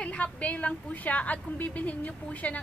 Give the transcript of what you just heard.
Half bale lang po siya at kung bibilhin niyo po siya ng